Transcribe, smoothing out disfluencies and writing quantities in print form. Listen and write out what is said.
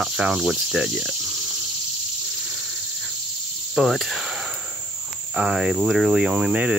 Not found what's dead yet. But I literally only made it.